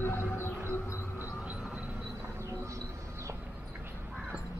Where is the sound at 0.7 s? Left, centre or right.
Left.